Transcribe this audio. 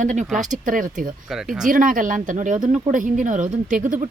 ಅಂದ್ರೆ ನೀವು ಪ್ಲಾಸ್ಟಿಕ್ ತರ ಇರುತ್ತೆ ಇದು. ಇದು ಜೀರ್ಣ ಆಗಲ್ಲ ಅಂತ ನೋಡಿ, ಅದನ್ನು ಕೂಡ ಹಿಂದಿನವರು ಅದನ್ನು ತೆಗೆದುಬಿಟ್ಟು.